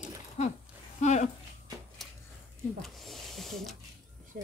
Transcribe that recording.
Ba.